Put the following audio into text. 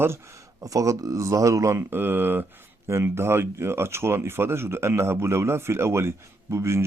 Fakat zahir olan yani daha açık olan ifade şudur. Enneha bu levla fil evveli. Bu birinci.